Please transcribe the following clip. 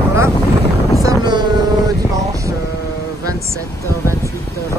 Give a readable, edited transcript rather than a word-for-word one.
Voilà, nous sommes le dimanche 27, 28.